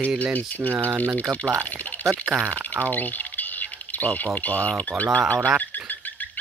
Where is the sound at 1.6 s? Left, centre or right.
Left.